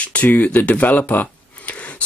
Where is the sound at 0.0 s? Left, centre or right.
Left.